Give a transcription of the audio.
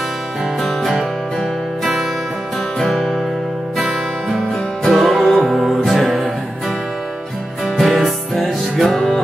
Godzie, jesteś.